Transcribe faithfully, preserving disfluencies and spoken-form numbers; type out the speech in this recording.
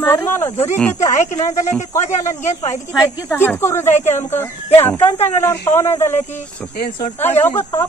जरी ते आयकना जाल्यार ते कोद्यालान घेवन फायदो कितें कितें करूं जाय ते आमकां? हे आकांता वेळार पावना जाल्यार ती.